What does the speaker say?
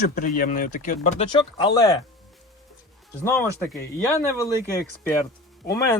Дуже приємний такий от бардачок, але знову ж таки, я не великий експерт. У мене